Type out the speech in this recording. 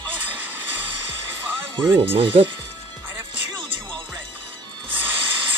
Oh my god.